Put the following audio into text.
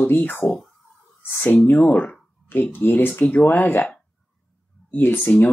Dijo: Señor, ¿qué quieres que yo haga? Y el Señor